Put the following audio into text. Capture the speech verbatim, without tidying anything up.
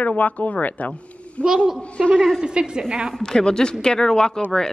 Her to walk over it though. Well, someone has to fix it now. Okay, well just get her to walk over it.